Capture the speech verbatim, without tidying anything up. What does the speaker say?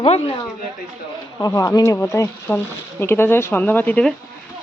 ওহো, আমি নেবো তাই। নিকিতা যায় সন্ধ্যাবাতি দেবে।